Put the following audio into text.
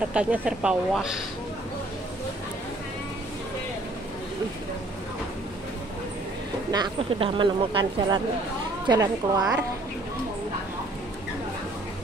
Harganya serba wah. Nah, aku sudah menemukan jalan keluar.